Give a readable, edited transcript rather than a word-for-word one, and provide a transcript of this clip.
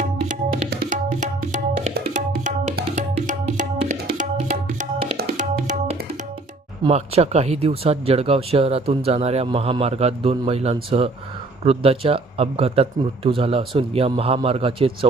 मागच्या काही दिवसात जळगाव शहरातून जाणाऱ्या महामार्गात दोन महिलांसह वृद्धाचा अपघातात मृत्यू झाला असून या महामार्गाचे.